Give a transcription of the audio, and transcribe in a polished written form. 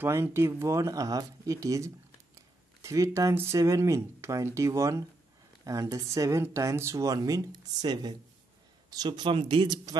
21r, it is 3 times 7 mean 21 and 7 times 1 mean 7. So from these